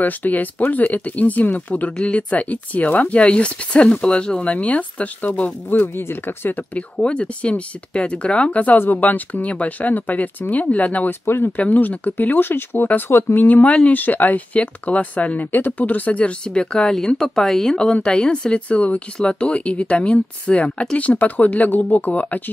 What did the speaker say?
Что я использую, это энзимную пудру для лица и тела. Я ее специально положила на место, чтобы вы видели, как все это приходит. 75 грамм. Казалось бы, баночка небольшая, но поверьте мне, для одного использования прям нужно капелюшечку. Расход минимальнейший, а эффект колоссальный. Эта пудра содержит в себе каолин, папаин, аллантоин, салициловую кислоту и витамин С. Отлично подходит для глубокого очищения.